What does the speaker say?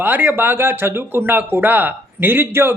భార్య బాగా చదువుకున్నా కూడా నిరుద్యోగి.